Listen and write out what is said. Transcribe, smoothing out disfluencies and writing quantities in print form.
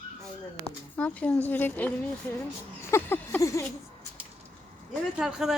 Aynen öyle. Ne yapıyorsunuz Yürekli? Elimi yıkıyorum. Evet arkadaşlar.